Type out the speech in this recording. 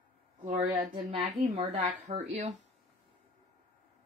Gloria, did Maggie Murdaugh hurt you?